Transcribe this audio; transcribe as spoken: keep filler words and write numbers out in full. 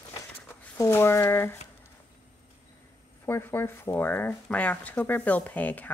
For four four four, my October bill pay account.